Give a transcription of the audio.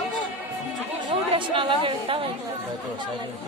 No, National лагерь.